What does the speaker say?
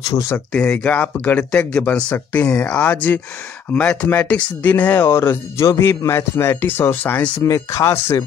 छू सकते हैं, आप गणितज्ञ बन सकते हैं। आज मैथमेटिक्स दिन है और जो भी मैथमेटिक्स और साइंस में खास।